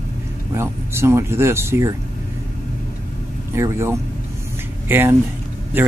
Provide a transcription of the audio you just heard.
Well, similar to this here. There we go. And there